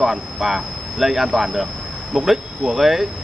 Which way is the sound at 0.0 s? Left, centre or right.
Centre.